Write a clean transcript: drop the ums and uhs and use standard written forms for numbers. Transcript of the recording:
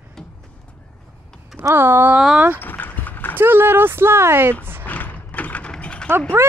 Aww, two little slides. A bridge.